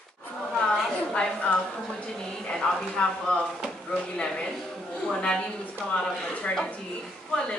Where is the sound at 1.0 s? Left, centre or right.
Left.